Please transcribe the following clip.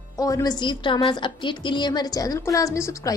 और मज़ीद dramas update के लिए हमारे चैनल को लाजमी सब्सक्राइब।